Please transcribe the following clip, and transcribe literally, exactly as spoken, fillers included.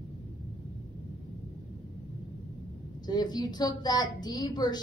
So if you took that deeper